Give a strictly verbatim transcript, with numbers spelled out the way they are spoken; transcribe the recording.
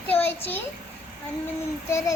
ठेवायची आणि मग नंतर.